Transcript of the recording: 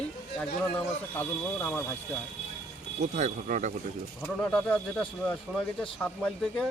একজনের নাম আছে কাজল বর্মন, আমার ভাইস্তে হয়। কোথায় ঘটনাটা ঘটেছিল? ঘটনাটা যেটা শোনা গেছে 7 মাইল থেকে।